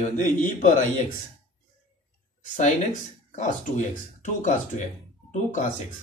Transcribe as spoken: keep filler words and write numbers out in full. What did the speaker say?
வந்து e power ix sin x cos two x two cos two x two cos x.